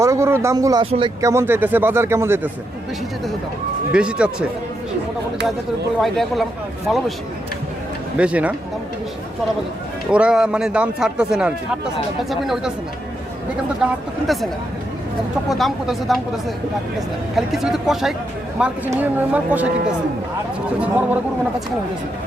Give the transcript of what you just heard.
বড় গরুর দামগুলো আসলে কেমন চাইতেছে, বাজার কেমন চাইতেছে? বেশি চাইতেছে দাম। বেশি চাচ্ছে? বেশি, মোটামুটি যা যা বললাম, আইডিয়া করলাম, ভালো বেশি। বেশি না? দাম একটু বেশি, চড়া বাজার। ওরা মানে দাম ছাড়তেছে না আর কি। ছাড়তেছে না, বেচা কিনা হইতেছে না। এখান তো গ্রাহক তো কিনতেছে না, চক্কর দাম কোথাছে, দাম কোথাছে, গ্রাহক কিনতেছে না। খালি কিছু কিছু কষাই মাল, কিছু নিয়ম মাল কষাই কিনতেছে। বড় বড় গরু মানে বেচা কিনা হইতেছে।